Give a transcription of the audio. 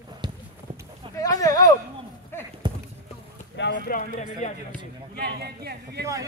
Bravo, bravo Andrea, mi piace così.